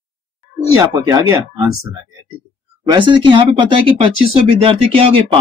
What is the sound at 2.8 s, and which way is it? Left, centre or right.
Speech, centre.